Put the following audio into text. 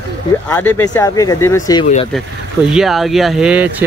ये आधे पैसे आपके गद्दे में सेव हो जाते हैं। तो ये आ गया है।